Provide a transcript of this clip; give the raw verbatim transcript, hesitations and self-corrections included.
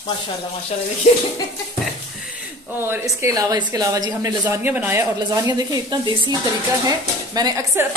माशाल्लाह माशाल्लाह देखिए। और इसके अलावा इसके अलावा जी हमने लजानिया बनाया, और लजानिया देखिए इतना देसी तरीका है, मैंने अक्सर।